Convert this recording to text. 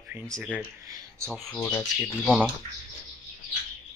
ফিন্স, এদের soft food আজকে দিব না।